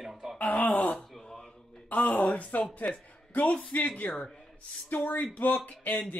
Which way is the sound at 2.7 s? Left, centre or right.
Left.